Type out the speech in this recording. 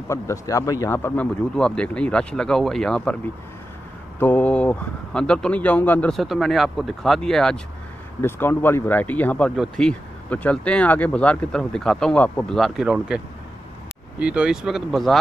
पर दस्तयाब है। यहाँ पर मैं मौजूद हूँ, आप देख लें रश लगा हुआ है यहाँ पर भी। तो अंदर तो नहीं जाऊँगा, अंदर से तो मैंने आपको दिखा दिया है आज डिस्काउंट वाली वैरायटी यहाँ पर जो थी। तो चलते हैं आगे बाज़ार की तरफ, दिखाता हूँ आपको बाज़ार की रौनकें। जी तो इस वक्त बाज़ार।